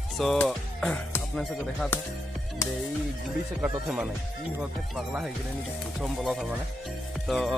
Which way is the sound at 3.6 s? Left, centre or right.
Centre.